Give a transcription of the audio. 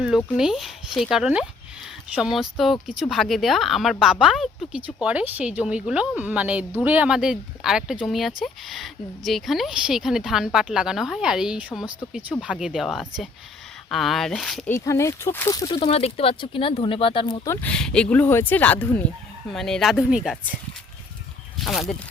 লোক নেই, সেই কারণে সমস্ত কিছু ভাগে দেওয়া। আমার বাবা একটু কিছু করে সেই জমিগুলো, মানে দূরে আমাদের আরেকটা জমি আছে যেখানে, সেইখানে ধান পাট লাগানো হয়, আর এই সমস্ত কিছু ভাগে দেওয়া আছে। আর এইখানে ছোট্ট ছোট তোমরা দেখতে পাচ্ছ কিনা ধনে পাতার মতন, এগুলো হয়েছে রাঁধুনি, মানে রাঁধুনি গাছ আমাদের।